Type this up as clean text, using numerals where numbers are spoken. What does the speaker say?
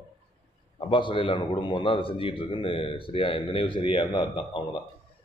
Abbas ரலியல்லாஹு குடும்பம் தான் அதை செஞ்சுக்கிட்டு இருக்குன்னு சரியா என் நினைவு சரியாக இருந்தால் அதுதான், அவங்க தான்.